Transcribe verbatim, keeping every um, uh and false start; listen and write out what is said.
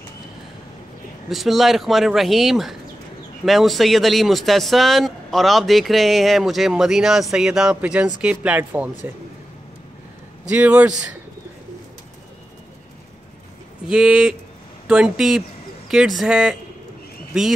बिस्मिल्लाहिर्रहमानिर्रहीम। मैं हूं सैयद अली मुस्तहसन और आप देख रहे हैं मुझे मदीना सैयदा पिजन्स के प्लेटफॉर्म से। जी व्यूअर्स, ये ट्वेंटी किड्स हैं, बीस।